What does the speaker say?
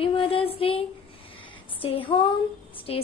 Mother's Day. Stay home, stay.